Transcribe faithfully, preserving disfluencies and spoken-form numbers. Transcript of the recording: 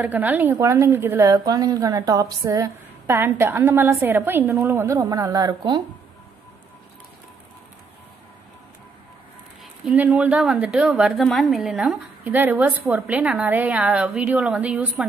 இருக்கனால நீங்கள் குழந்தைங்களுக்கு இதில் குழந்தைங்களுக்கான டாப்ஸு, பேண்ட்டு அந்த மாதிரிலாம் செய்கிறப்போ இந்த நூலும் வந்து ரொம்ப நல்லாயிருக்கும். இந்த நூல் தான் வந்துட்டு வர்தமான் மில்லினம். இதான் reverse four play. நான் நிறைய வீடியோவில் வந்து யூஸ் பண்ண.